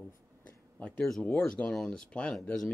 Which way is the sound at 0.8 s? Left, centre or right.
Centre.